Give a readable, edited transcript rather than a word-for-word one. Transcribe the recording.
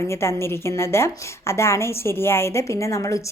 തന്നിരിക്കുന്നത്. അതാണ് ശരിയായത്. പിന്നെ നമ്മൾ